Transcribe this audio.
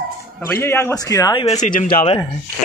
भैया यार बस की ना वैसे जिम जावे।